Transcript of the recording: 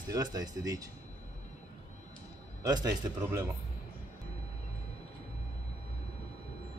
Ăsta este de aici. Ăsta este problema.